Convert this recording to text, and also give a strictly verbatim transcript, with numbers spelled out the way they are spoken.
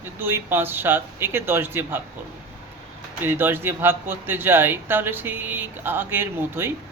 দুই পাঁচ সাত, একে দশ দিয়ে ভাগ করব। যদি দশ দিয়ে ভাগ করতে যাই, তাহলে সেই আগের মতোই।